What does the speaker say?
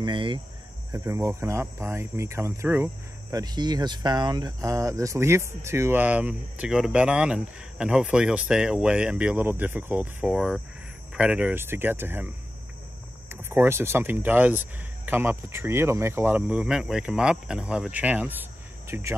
May have been woken up by me coming through, but he has found this leaf to go to bed on, and hopefully he'll stay away and be a little difficult for predators to get to him. Of course, if something does come up the tree, it'll make a lot of movement, wake him up, and he'll have a chance to jump.